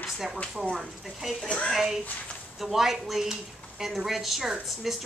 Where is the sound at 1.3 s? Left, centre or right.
Centre.